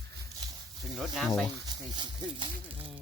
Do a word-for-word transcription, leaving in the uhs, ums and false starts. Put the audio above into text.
ถึงรถน้ำไปสี่คืน